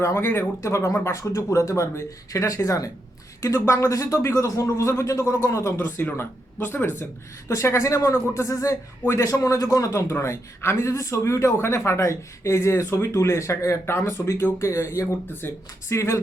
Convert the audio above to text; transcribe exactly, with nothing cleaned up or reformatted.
আমাকে এটা করতে পারবে, আমার ভাস্কর্য পুরাতে পারবে, সেটা সে জানে। কিন্তু বাংলাদেশে তো বিগত পনেরো বছর পর্যন্ত কোনো গণতন্ত্র ছিল না, বুঝতে পেরেছেন? তো শেখ হাসিনা মনে করতেছে যে ওই দেশে মনে হয় যে গণতন্ত্র নাই, আমি যদি ছবিটা ওখানে ফাটাই, এই যে ছবি তুলে ট্রাম্পের ছবি কেউ ইয়ে করতেছে, সিঁড়ি ফেলতেছে।